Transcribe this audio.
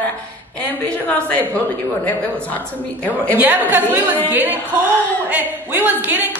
And bitch, you gonna say public you will never ever talk to me ever, ever. Yeah, because we was getting cool and we was getting